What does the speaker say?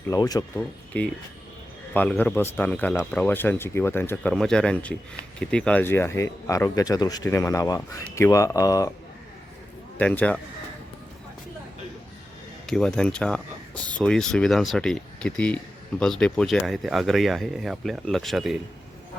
लावू शकतो की पालघर बसस्थानकाला प्रवाशांची किंवा त्यांच्या कर्मचाऱ्यांची किती काळजी आहे, आरोग्याच्या दृष्टीने म्हणावा किंवा त्यांच्या सोयीसुविधांसाठी किती बस डेपो जे आहे ते आग्रही आहे, हे आपल्या लक्षात येईल.